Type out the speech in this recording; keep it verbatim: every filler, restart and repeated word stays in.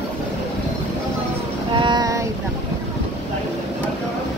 Ay, naku.